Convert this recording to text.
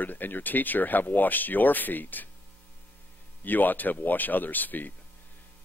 And your teacher have washed your feet, you ought to have washed others' feet.